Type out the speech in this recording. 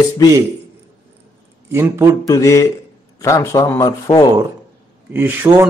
SB input to the transformer 4 is shown.